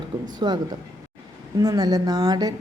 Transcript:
സ്വാഗതം. ഇന്ന് നല്ല നാടൻ